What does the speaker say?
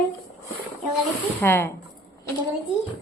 হ্যাঁ। এটা করেছি।